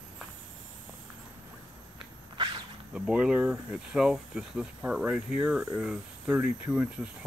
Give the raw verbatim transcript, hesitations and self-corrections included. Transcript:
The boiler itself, just this part right here, is thirty-two inches tall.